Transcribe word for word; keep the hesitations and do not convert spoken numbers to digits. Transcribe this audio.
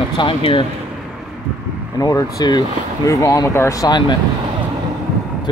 Time here in order to move on with our assignment.